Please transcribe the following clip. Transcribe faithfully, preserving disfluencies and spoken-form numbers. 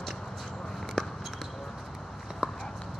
Four.